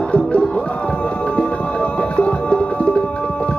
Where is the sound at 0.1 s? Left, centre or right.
Left.